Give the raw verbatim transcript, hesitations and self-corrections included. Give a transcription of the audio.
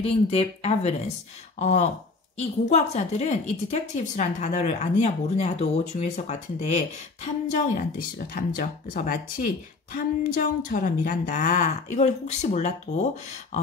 Deep evidence. 어, 이 고고학자들은 이 detectives라는 단어를 아느냐 모르냐도 중요했을 것 같은데 탐정이란 뜻이죠. 탐정. 그래서 마치 탐정처럼 일한다. 이걸 혹시 몰라 또 어,